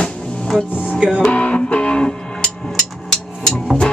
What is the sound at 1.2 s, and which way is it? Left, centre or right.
Music, left.